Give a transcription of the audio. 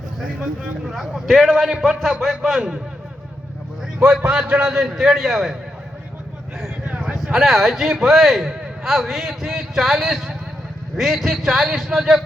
તેડવાની પ્રથા ભાઈ બંધ. કોઈ 5 જણા જઈને તેડી આવે. અને હજી ભાઈ આ 20 થી 40 નો જે.